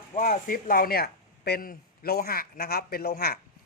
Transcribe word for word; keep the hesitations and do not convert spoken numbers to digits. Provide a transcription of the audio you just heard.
ว่าซิปเราเนี่ยเป็นโลหะนะครับ เป็นโลหะ